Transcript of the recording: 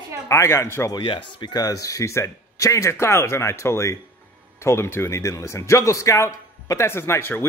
I got in trouble, yes, because she said, change his clothes, and I totally told him to, and he didn't listen. Jungle Scout, but that's his nightshirt.